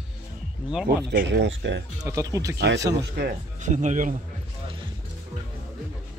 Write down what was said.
Ну, нормально. Куртка женская. Это откуда такие А это цены? Мужская? Наверное.